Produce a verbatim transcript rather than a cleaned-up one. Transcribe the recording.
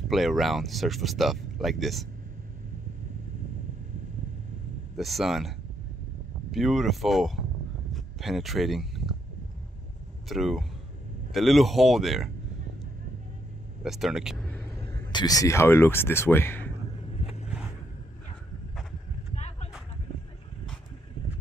Play around, search for stuff like this. The sun, beautiful, penetrating through the little hole there. Let's turn the to see how it looks this way.